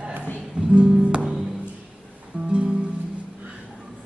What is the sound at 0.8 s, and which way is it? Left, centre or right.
Music, right.